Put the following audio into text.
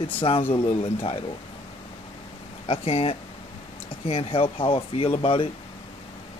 It sounds a little entitled. I can't help how I feel about it.